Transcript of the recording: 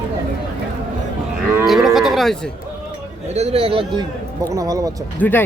এগুলো কত করা হয়েছে? এটা দিলে 1,02,000, বকনা ভালো বাচ্চা। দুইটাই।